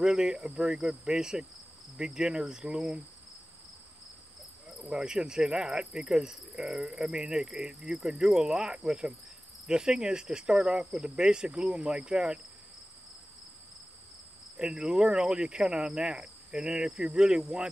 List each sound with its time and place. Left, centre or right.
0.0 s speech: centre
4.8 s speech: centre
14.6 s speech: centre